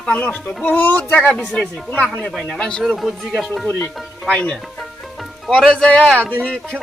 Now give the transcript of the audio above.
নষ্ট, বহুত জায়গা বিচরেছি, কোনাখানে পাই না। মানুষের উপর জিজ্ঞাসা করি পাই না। পরে যায় দেখি।